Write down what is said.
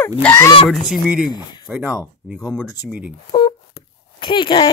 We need to call emergency meeting right now. We need to call emergency meeting. Boop. Okay, guys.